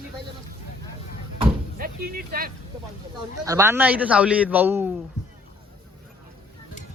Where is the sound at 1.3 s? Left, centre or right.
Centre.